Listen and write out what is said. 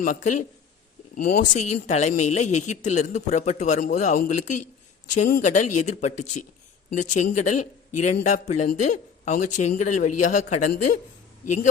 மக்கள் மோசேயின் தலைமையில் எகிப்திலிருந்து புறப்பட்டு வரும்போது அவங்களுக்கு செங்கடல் எதிர்பட்டுச்சு. இந்த செங்கடல் இரண்டாக பிளந்து அவங்க செங்கடல் வழியாக கடந்து எங்கே